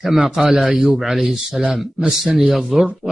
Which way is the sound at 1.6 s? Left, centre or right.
Right.